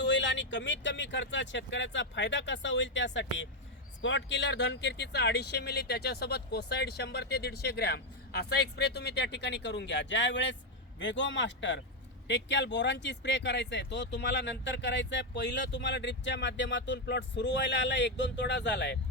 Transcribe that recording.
होईल आणि कमीत कमी खर्चात शेतकऱ्याचा फायदा कसा होईल, त्यासाठी स्पॉट किलर धनकीर्तीचा 250 मिली, त्याच्यासोबत कोसाईड 100 ते 150 ग्रॅम असा एक स्प्रे तुम्ही त्या ठिकाणी करून घ्या. ज्या वेळेस वेगो मास्टर टेक्याल बोरांची स्प्रे करायचा आहे, तो तुम्हाला नंतर करायचा आहे. पहिलं तुम्हाला ड्रिपच्या माध्यमातून प्लॉट सुरू व्हायला आला, एक दोन तोडा झालाय.